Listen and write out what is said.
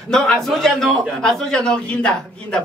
No, azul ya no, azul ya no, guinda, guinda.